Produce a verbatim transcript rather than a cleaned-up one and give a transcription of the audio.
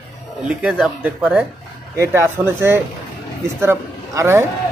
Leakage आप देख पा रहे हैं, ये टच होने से इस तरफ आ रहा है।